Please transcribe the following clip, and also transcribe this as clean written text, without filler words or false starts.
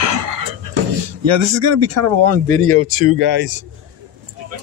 Yeah, this is going to be kind of a long video too, guys.